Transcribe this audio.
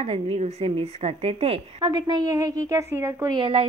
रणवीर उसे मिस करते थे। अब देखना यह है कि क्या सीरत को रियलाइज।